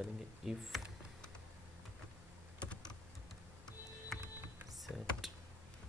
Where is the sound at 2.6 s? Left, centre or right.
Centre.